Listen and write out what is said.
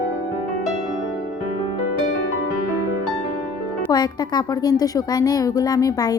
কয়েকটা কাপড় কিন্তু শুকায় নেই, ওইগুলো আমি বাইরে।